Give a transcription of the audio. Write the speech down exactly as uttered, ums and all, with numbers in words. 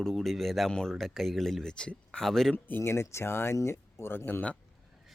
കൂടി വേദാമോളുടെ കൈകളിൽ വെച്ച് അവരും ഇങ്ങനെ ചാഞ്ഞ് ഉറങ്ങുന്ന.